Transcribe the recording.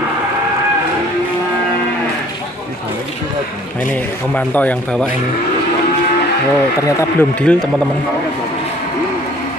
Nah, ini Om Manto yang bawa ini. Oh, ternyata belum deal teman-teman.